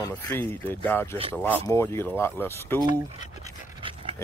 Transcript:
On the feed, they digest a lot more. You get a lot less stool.